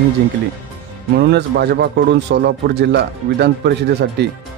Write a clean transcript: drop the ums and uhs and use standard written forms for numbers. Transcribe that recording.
जिंकली. म्हणूनच भाजपाकडून सोलापूर जिल्हा विधान परिषदेसाठी.